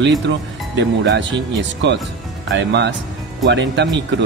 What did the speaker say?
Litro de Murashin y Scott. Además, 40